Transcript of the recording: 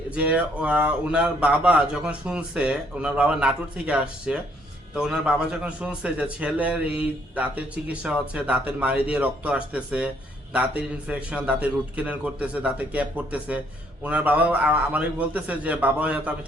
যে ওনার বাবা যখন শুনছে, ওনার বাবা নাটোর থেকে আসছে, তো ওনার বাবা যখন শুনছে যে ছেলের এই দাঁতের চিকিৎসা হচ্ছে, দাঁতের মাড়ি দিয়ে রক্ত আসতেছে, দাঁতের ইনফেকশন, দাঁতের রুট ক্যানেল করতেছে, দাঁতে ক্যাপ করতেছে, ওনার বাবা আমার বলতেছে যে বাবা হয়ে তো আমি।